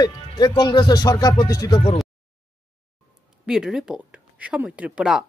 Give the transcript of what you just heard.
এই কংগ্রেসের সরকার প্রতিষ্ঠিত করুন। Bureau report, Somoy Tripura.